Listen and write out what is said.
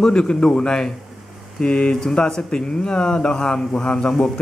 Mức điều kiện đủ này thì chúng ta sẽ tính đạo hàm của hàm ràng buộc.